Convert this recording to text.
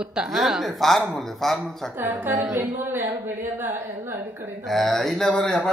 ಗೊತ್ತಾ? ಫಾರ್ಮ್ ಅಲ್ಲಿ ಫಾರ್ಮ್. ತರಕಾರಿ ಬೆಂಗಳೂರಲ್ಲಿ ಯಾರು ಬೆಳೆಯಲ್ಲ, ಎಲ್ಲ ಹಳ್ಳಿ ಕಡೆಯಿಂದ. ಇಲ್ಲ ಬರ.